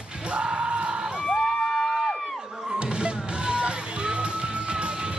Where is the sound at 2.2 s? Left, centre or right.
Centre.